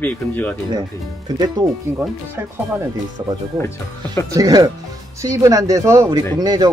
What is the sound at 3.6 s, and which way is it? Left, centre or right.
Speech, centre.